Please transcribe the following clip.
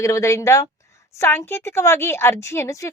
ಇರುವುದರಿಂದ ಸಾಂಕೇತಿಕವಾಗಿ ಅರ್ಜಿಯನ್ನು.